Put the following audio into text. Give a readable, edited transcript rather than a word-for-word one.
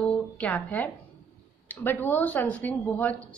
Cap है, but वो sunscreen बहुत।